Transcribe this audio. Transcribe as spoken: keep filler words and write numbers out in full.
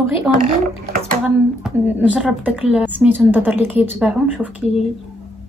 غير en ligne كنت باغا نجرب داك سميتو النضاضر اللي كيتباعو، نشوف كي.